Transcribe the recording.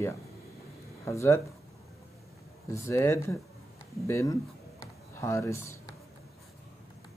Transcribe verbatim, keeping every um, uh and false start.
हज़रत ज़ैद बिन हारिस।